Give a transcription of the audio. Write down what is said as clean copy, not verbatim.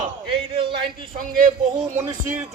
এই রেল লাইনটির সঙ্গে বহু মনীষীর।